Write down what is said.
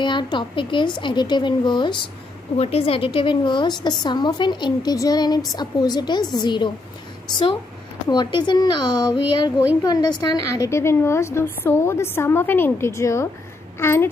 Our topic is additive inverse. What is additive inverse? The sum of an integer and its opposite is 0. So what is in we are going to understand additive inverse. So the sum of an integer and its